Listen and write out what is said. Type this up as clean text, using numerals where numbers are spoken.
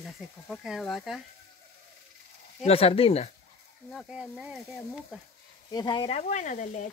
La secó porque la vaca. ¿La sardina? No, que es negra, que es muca. Esa era buena de leche.